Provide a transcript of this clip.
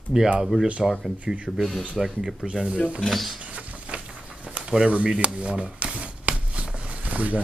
Yeah, we're just talking future business, so that can get presented at the next, whatever meeting you wanna present.